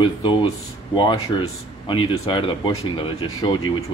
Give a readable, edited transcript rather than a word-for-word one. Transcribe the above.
With those washers on either side of the bushing that I just showed you, which